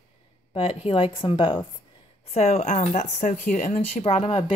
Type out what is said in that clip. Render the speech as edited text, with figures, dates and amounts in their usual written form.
But he likes them both. So that's so cute. And then she brought him a